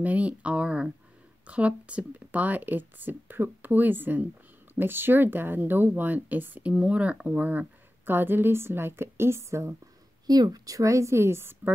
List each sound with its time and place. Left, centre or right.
0.0 s speech: right
10.2 s a woman's voice: right